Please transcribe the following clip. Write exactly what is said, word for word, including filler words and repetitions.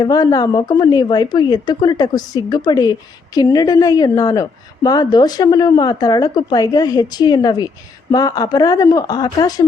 దేవా, నా ముఖము నీ వైపు ఎత్తుకునుటకు సిగ్గుపడి ఖిన్నుడనై ఉన్నాను. మా దోషములు మా తలలకు పైగా హెచ్చియున్నవి. మా అపరాధము ఆకాశం.